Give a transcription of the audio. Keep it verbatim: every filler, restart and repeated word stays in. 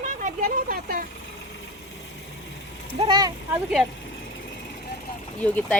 गेला होता आता. बरं, अजून एक. योगिता.